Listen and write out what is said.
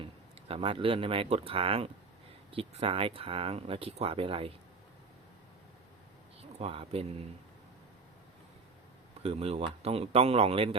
สามารถเลื่อนได้ไหมกดค้าง คลิกซ้ายค้างแล้วคลิกขวาเป็นอะไร คลิกขวาเป็น คือไม่รู้ว่าต้องลองเล่นกัน